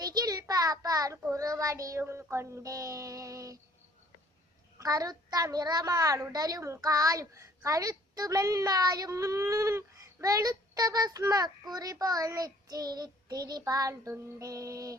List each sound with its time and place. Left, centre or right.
0.0 s a child's voice: right
4.8 s a child's voice: right